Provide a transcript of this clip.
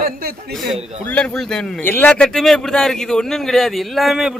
Full and full தேன். எல்லா தட்டுமே இப்படிதான் இருக்கு. இது ஒண்ணுன்னு கிடையாது, எல்லாமே.